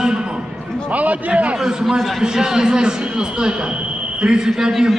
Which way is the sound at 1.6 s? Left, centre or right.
Centre.